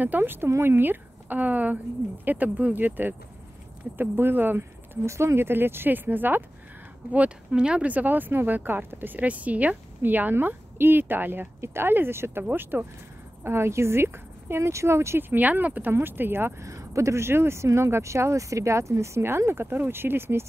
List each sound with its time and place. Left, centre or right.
0.0 s speech: right